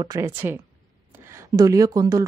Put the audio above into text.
রয়েছে। দলীয় কোন্দল।